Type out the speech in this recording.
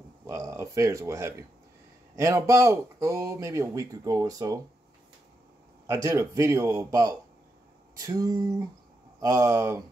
affairs or what have you. And about, oh, maybe a week ago or so, I did a video about two